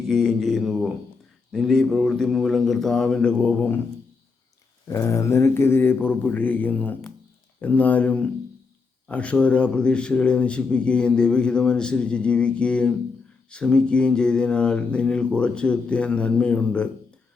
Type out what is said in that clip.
ചെയ്യുന്നുവോ? നിന്റെ ഈ പ്രവൃത്തി മൂലം കർത്താവിന്റെ കോപം നിനക്കെതിരെ പുറപ്പെട്ടിരിക്കുന്നു. എന്നാലും അശേരാ പ്രതിഷ്ഠകളെ നശിപ്പിക്കുകയും ദൈവഹിതമനുസരിച്ച് ജീവിക്കുകയും ശ്രമിക്കുകയും ചെയ്തതിനാൽ നിന്നിൽ കുറച്ച് നന്മയുണ്ട്.